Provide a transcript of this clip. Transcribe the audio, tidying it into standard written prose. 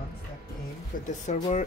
That came with the server.